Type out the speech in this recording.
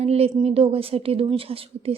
आणलेत मी दोघांसाठी दोन शाश्वती.